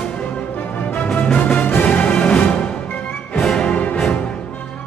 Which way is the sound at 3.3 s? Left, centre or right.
Centre.